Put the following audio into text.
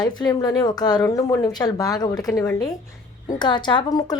High ఫ్లేమ్లోనే ఒక 2-3 నిమిషాలు బాగా ఉడకనివ్వండి. ఇంకా చేప ముక్కలు.